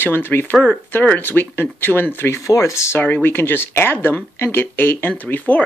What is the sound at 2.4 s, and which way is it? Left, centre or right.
Speech, left.